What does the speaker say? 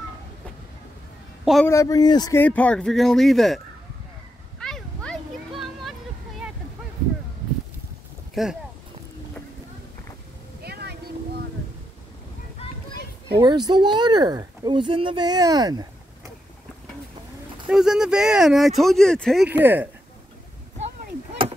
Why would I bring you to a skate park if you're going to leave it? I like it, but I wanted to play at the park for. Okay. And I need water. Well, where's the water? It was in the van. It was in the van, and I told you to take it. Somebody pushed.